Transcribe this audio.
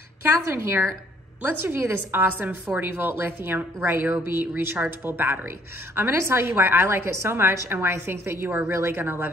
Catherine here. Let's review this awesome 40-volt lithium Ryobi rechargeable battery. I'm gonna tell you why I like it so much and why I think that you are really gonna love